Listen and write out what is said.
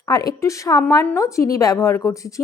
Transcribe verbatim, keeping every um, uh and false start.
আর একটু সামান্য চিনি ব্যবহার করছি।